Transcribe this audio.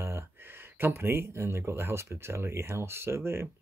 company, and they've got the hospitality house, so they're